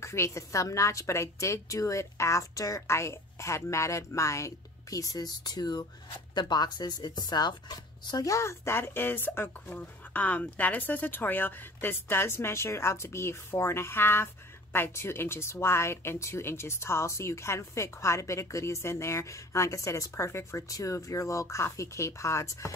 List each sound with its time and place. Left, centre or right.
0.0 s a woman's voice: left
8.3 s speech: left